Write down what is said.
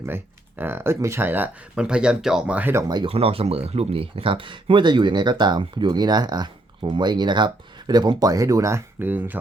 เห็นไหมเอ้ยไม่ใช่ละมันพยายามจะออกมาให้ดอกไม้อยู่ข้างนอกเสมอรูปนี้นะครับไม่ว่าจะอยู่ยังไงก็ตามอยู่อย่างนี้นะอ่ะผมไว้อย่างนี้นะครับเดี๋ยวผมปล่อยให้ดูนะ1 2